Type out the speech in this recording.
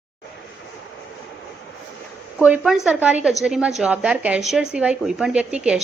કોઈપણ સરકારી કચેરીમાં જવાબદાર કેશિયર સિવાય કોઈપણ વ્યક્તિ કેશ.